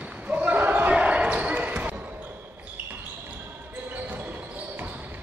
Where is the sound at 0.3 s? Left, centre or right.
Right.